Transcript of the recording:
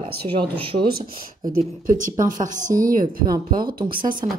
Ce genre de choses, des petits pains farcis, peu importe. Donc ça m'a